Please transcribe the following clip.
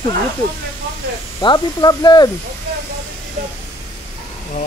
YouTube, YouTube. Copy problem. Oh.